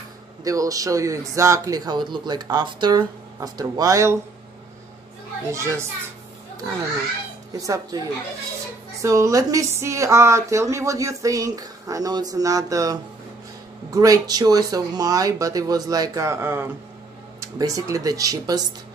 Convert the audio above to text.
They will show you exactly how it looked like after a while. It's just, I don't know, it's up to you. So let me see, tell me what you think. I know it's not a great choice of mine, but it was like basically the cheapest.